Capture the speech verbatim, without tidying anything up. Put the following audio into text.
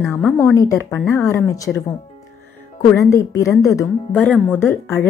நாம மானிட்டர் பண்ண ஆரம்பிச்சிருவோம். குழந்தை பிறந்ததும் வர முதல் அழ.